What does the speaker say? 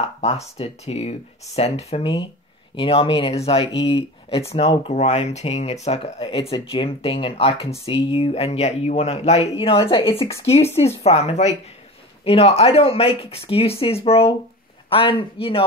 Bastard to send for me. You know what I mean? It's like it's no grime thing. It's like, it's a gym thing and I can see you and yet you want to, like, you know, it's like, it's excuses, fam. It's like, you know, I don't make excuses, bro. And, you know,